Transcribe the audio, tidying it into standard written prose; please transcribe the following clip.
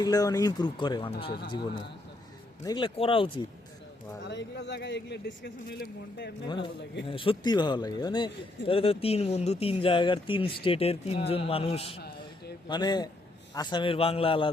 এগুলো মানে ইমপ্রুভ করে মানুষের জীবনে, মানে এগুলো করা উচিত। আর এগুলা জায়গায় এগুলা ডিসকাশন হইলে মনটা এমনি ভালো লাগে। হ্যাঁ, সত্যি ভালো লাগে। মানে তাহলে তো তিন বন্ধু, তিন জায়গার, তিন স্টেটের তিনজন মানুষ, মানে আসামের বাংলা আলাদা।